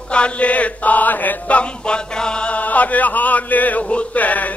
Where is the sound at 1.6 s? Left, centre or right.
Left.